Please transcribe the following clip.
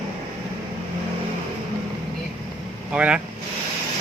Okay na?